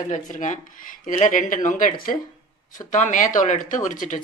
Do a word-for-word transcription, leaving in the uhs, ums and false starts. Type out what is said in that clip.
வந்து வச்சுருக்கேன். இதில் ரெண்டு நொங்கு எடுத்து சுத்தமாக மேத்தோல் எடுத்து உரிச்சிட்டு.